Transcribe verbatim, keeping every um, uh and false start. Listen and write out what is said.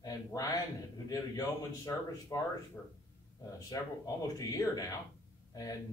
And Ryan, who did a yeoman service for us for uh, several, almost a year now, and.